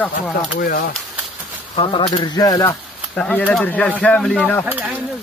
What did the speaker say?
أخويا خاطر هاد الرجالة، تحية لهاد الرجال كاملين.